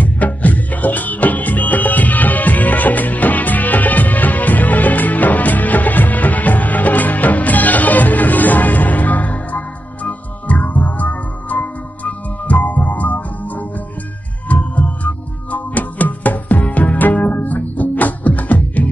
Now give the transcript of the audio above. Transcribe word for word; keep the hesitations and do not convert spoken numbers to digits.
(no speech)